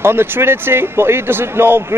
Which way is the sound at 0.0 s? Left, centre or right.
Right.